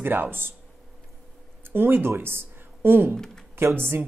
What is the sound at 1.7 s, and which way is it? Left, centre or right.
A woman's voice, right.